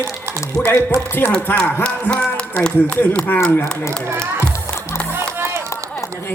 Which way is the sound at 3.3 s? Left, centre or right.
Left.